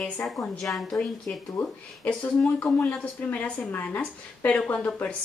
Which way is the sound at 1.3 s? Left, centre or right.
Left.